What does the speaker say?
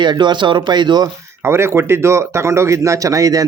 2,500 ರೂಪಾಯಿ ಇದು ಅವರೇ ಕೊಟ್ಟಿದ್ದು, ತಗೊಂಡೋಗಿದ್ನ ಚೆನ್ನಾಗಿದೆ.